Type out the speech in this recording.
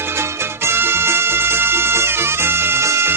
(no speech)